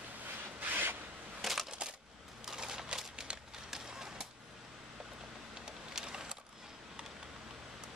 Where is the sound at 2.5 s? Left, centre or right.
Centre.